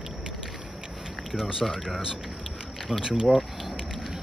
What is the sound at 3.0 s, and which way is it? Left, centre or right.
Speech, right.